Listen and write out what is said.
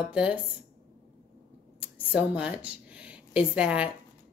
This so much is that